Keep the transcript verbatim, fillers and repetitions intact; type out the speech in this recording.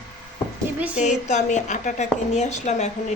এই তো আমি আটাটাকে নিয়ে আসলাম এখন।